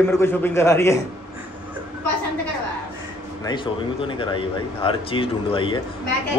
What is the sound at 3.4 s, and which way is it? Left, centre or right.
A man's voice, centre.